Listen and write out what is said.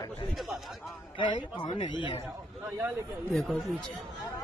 कौन नहीं है, देखो पीछे।